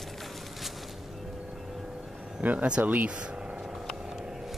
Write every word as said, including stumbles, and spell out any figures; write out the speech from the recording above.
Yeah, that's a leaf.